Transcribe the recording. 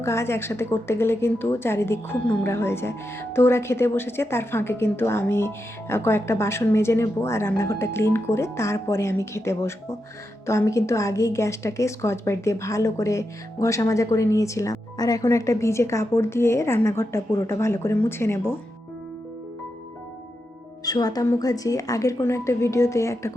কাজ একসাথে করতে গেলে কিন্তু চারিদিক খুব নোংরা হয়ে যায়। তো ওরা খেতে বসেছে, তার ফাঁকে কিন্তু আমি কয়েকটা বাসন মেজে নেব আর রান্নাঘরটা ক্লিন করে তারপরে আমি খেতে বসবো। তো আমি কিন্তু আগেই গ্যাসটাকে স্কচ ব্রাইট দিয়ে ভালো করে ঘষা মাজা করে নিয়েছিলাম। আর এখন একটা ভিজে কাপড় দিয়ে রান্নাঘরটা পুরোটা ভালো করে মুছে নেব। সোয়াতা মুখার্জি আগের কোনো একটা ভিডিওতে একটা